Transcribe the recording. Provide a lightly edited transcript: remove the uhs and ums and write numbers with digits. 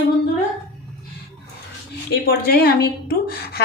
বন্ধুরা, এই পর্যায়ে আমি একটু।